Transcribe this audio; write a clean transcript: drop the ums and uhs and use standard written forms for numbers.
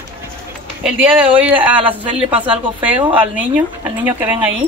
El día de hoy a la Suseli le pasó algo feo al niño que ven ahí.